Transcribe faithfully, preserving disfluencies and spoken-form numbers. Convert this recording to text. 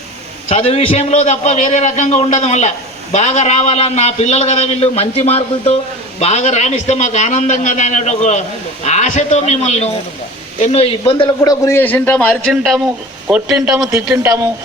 చదువు విషయంలో తప్ప వేరే రకంగా ఉండదు. మళ్ళా బాగా రావాలా, నా పిల్లలు కదా వీళ్ళు, మంచి మార్కులతో బాగా రాణిస్తే మాకు ఆనందం కదా అనే ఒక ఆశతో మిమ్మల్ని ఎన్నో ఇబ్బందులకు కూడా గురి చేసింటాము, అరిచింటాము, కొట్టింటాము, తిట్టింటాము.